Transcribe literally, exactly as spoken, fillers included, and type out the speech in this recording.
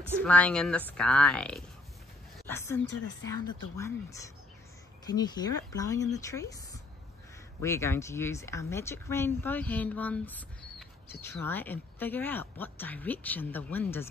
It's flying in the sky. Listen to the sound of the wind. Can you hear it blowing in the trees? We're going to use our magic rainbow hand wands to try and figure out what direction the wind is.